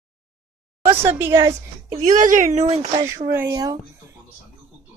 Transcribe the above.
What's up, you guys? If you guys are new in Clash Royale,